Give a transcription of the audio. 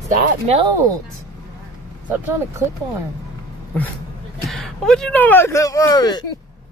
Stop, melt. Stop trying to clip on. What you know about clip on it?